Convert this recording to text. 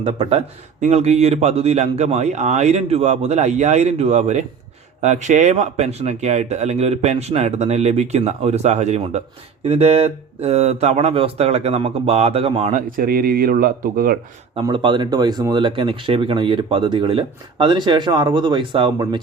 ബന്ധപ്പെട്ടാൽ നിങ്ങൾക്ക് ഈ ഒരു പദ്ധതിയിൽ അംഗമായി 1000 രൂപ മുതൽ 5000 രൂപ വരെ ക്ഷേമ പെൻഷനൊക്കെ ആയിട്ട് അല്ലെങ്കിൽ ഒരു പെൻഷനായിട്ട് തന്നെ ലഭിക്കുന്ന ഒരു സാഹചര്യമുണ്ട്. ഇതിന്റെ തവണ വ്യവസ്ഥകളൊക്കെ നമുക്ക് ബാധകമാണ്. ചെറിയ രീതിയിലുള്ള തുകകൾ നമ്മൾ 18 വയസ്സ് മുതലൊക്കെ നിക്ഷേപിക്കണം ഈ ഒരു പദ്ധതികളിൽ. അതിനുശേഷം 60 വയസ്സാകുമ്പോൾ.